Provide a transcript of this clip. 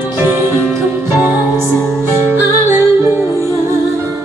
Qui compose, Alleluia.